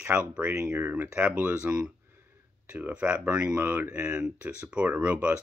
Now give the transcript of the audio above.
Calibrating your metabolism to a fat burning mode and to support a robust